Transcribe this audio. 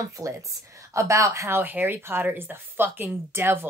Pamphlets about how Harry Potter is the fucking devil.